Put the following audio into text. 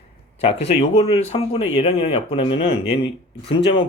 자, 그래서 요거를 3분의 얘랑 얘랑 약분하면은 얘는 분자만.